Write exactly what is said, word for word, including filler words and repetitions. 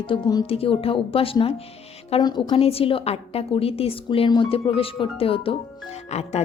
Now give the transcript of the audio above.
তো ঘুম থেকে ওঠা অভ্যাস নয়, কারণ ওখানে ছিল আটটা কুড়িতে স্কুলের মধ্যে প্রবেশ করতে হতো, আর তার।